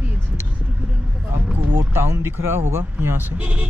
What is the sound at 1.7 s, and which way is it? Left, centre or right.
Speech, right.